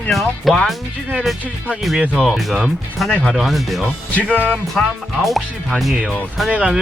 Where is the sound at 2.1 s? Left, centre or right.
Centre.